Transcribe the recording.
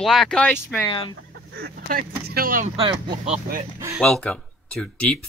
Black Ice Man. I still have my wallet. Welcome to Deep.